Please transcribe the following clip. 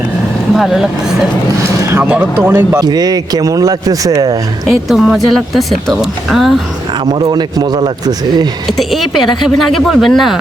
ভালো লাগতেছে। আমারও তো অনেক। কিরে, কেমন লাগতেছে? এই তো মজা লাগতেছে তো। আমারও অনেক মজা লাগতেছে। এতে এই পেয়ারা খাবেন আগে বলবেন না?